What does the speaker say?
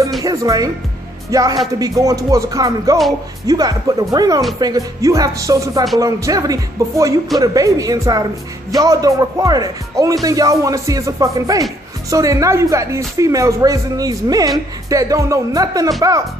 In his lane. Y'all have to be going towards a common goal. You got to put the ring on the finger. You have to show some type of longevity before you put a baby inside of me. Y'all don't require that. Only thing y'all want to see is a fucking baby. So then now you got these females raising these men that don't know nothing about.